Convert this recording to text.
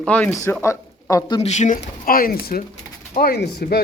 Aynısı. Attığım dişinin aynısı. Aynısı. Ben